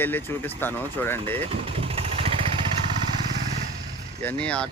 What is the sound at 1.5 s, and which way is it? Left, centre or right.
Vehicle, centre.